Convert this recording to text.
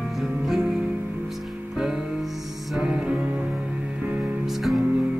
The leaves as atoms color.